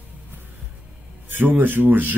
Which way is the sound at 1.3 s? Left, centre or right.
Right.